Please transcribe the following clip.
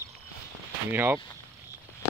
นี่ครับ